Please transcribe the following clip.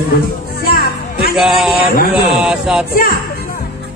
Siap. 3, 2, 1. Siap.